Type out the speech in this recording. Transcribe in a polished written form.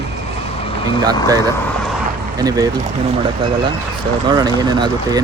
ಹಿಂಗೆ ಆಗ್ತಾಯಿದೆ. ಎನಿವೇ, ಇರಲಿ, ಏನೂ ಮಾಡೋಕ್ಕಾಗಲ್ಲ. ಸೊ ನೋಡೋಣ ಏನೇನಾಗುತ್ತೆ.